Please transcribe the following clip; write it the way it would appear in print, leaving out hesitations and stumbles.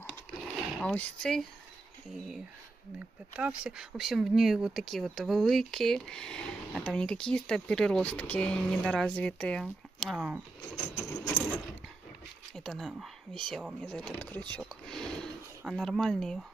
А ось цей і не питався. В общем, в ней вот такие вот великі, а там не какие-то переростки недоразвитые. Это она висела мне за этот крючок. А нормальные.